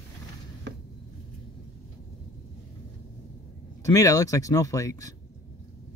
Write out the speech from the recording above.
To me, that looks like snowflakes.